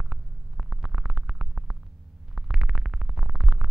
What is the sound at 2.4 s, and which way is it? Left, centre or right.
Synthesizer, centre.